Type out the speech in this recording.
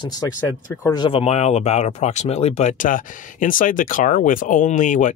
Like I said, 3/4 of a mile about approximately. But inside the car with only, what,